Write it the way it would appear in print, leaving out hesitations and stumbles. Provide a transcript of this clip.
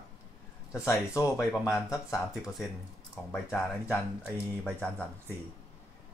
จะใส่โซ่ไปประมาณสัก 30% ของใบจานอันนี้จานไอใบจาน34